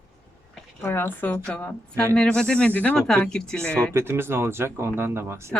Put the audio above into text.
Bayağı soğuk hava. Sen merhaba demedin ama takipçilere. Sohbetimiz ne olacak ondan da bahsedelim.